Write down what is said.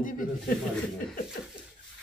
De bine.